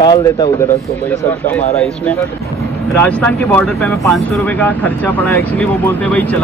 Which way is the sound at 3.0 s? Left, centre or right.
Centre.